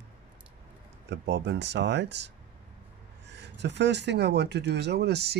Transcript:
The bobbin sides. So first thing I want to do is I want to see